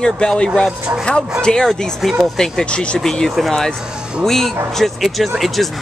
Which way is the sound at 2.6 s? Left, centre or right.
Left.